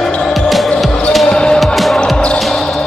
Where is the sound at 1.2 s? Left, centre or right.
Centre.